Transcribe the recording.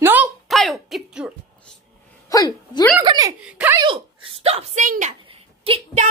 No, Kyle, get your... Hey, you're not gonna... Kyle, stop saying that. Get down.